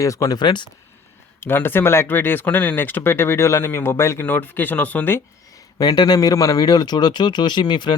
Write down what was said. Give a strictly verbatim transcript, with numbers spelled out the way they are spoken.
చేసుకోండి ఫ్రెండ్స్. గంట symbol activate చేసుకుంటే నేను నెక్స్ట్ పెట్టే వీడియోలన్నీ మీ మొబైల్కి నోటిఫికేషన్ వస్తుంది. వెంటనే మీరు మన వీడియోలు చూడొచ్చు. చూసి మీ ఫ్రెండ్స్.